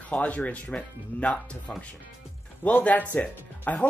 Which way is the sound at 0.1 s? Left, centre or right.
Left.